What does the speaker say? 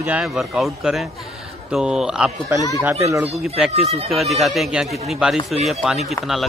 जाएं, वर्कआउट करें। तो आपको पहले दिखाते हैं लड़कों की प्रैक्टिस, उसके बाद दिखाते हैं कि यहाँ कितनी बारिश हुई है, पानी कितना लगा।